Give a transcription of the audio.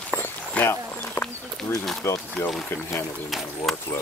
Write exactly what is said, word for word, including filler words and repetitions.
Now, the reason it was built is the old one couldn't handle the amount of workload.